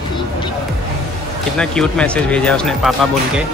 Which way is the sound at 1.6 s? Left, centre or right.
Centre.